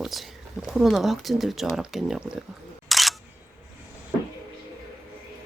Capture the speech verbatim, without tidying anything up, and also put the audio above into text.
거지. 코로나가 확진될 줄 알았겠냐고 내가.